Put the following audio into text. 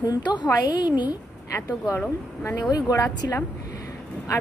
ঘুম তো হয়ই নি, এত গরম, মানে ওই গড়াচ্ছিলাম। আর।